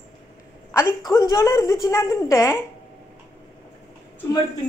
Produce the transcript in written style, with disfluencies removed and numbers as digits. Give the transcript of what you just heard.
அது கொஞ்சோல இருந்துச்சு, நான் தின்ட்டேன். சும்மா.